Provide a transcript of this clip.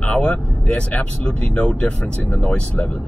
hour, there's absolutely no difference in the noise level.